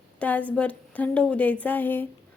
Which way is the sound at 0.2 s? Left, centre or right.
Centre.